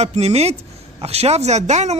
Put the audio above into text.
פנימית. עכשיו זה עדיין לא.